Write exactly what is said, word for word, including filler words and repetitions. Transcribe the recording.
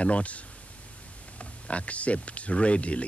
Cannot accept readily.